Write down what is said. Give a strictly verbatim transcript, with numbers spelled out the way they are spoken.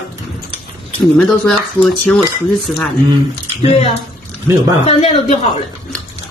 你们都说要出请我出去吃饭的。嗯，对呀，没有办法，饭店都订好了。